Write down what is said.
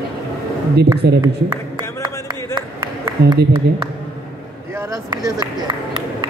दीपक sir है पीछे। Cameraman भी इधर। हाँ दीपक है। ये रस भी ले सकते हैं।